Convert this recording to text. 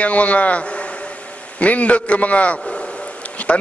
Ang mga nindot nga mga.